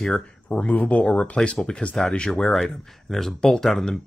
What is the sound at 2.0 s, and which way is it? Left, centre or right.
Speech, left.